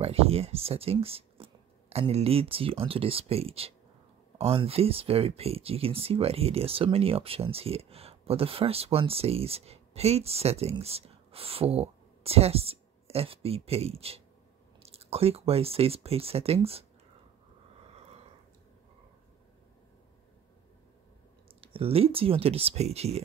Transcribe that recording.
Right here, settings, and it leads you onto this page. On this very page, you can see right here, there are so many options here, but the first one says page settings for test FB page. Click where it says page settings. It leads you onto this page here.